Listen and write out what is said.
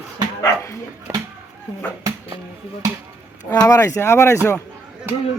আবার আইছে, আবার আইছো।